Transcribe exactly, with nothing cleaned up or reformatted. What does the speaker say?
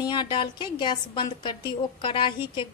धनिया डाल के गैस बंद कर दी। ओ कड़ाही के।